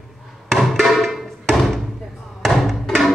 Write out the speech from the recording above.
(no speech)